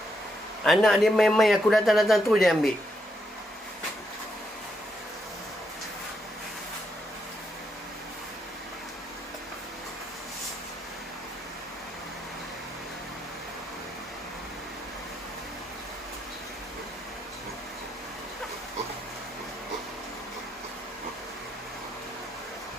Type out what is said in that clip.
Anak dia main-main, aku datang-datang tu dia ambil.